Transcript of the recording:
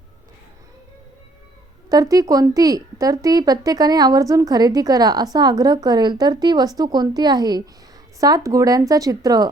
तर ती कोणती? तर ती प्रत्येकाने आवर्जून खरेदी करा असा आग्रह करेल. तर ती वस्तू कोणती आहे? 7 घोड्यांचा चित्र.